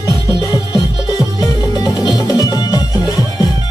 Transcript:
(no speech)